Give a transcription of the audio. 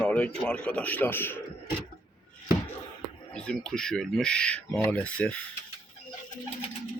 Aleyküm arkadaşlar. Bizim kuş ölmüş maalesef.